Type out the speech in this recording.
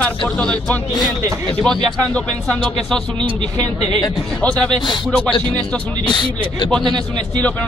Por todo el continente y vos viajando pensando que sos un indigente. Otra vez te juro, guachín, esto es un dirigible. Vos tenés un estilo, pero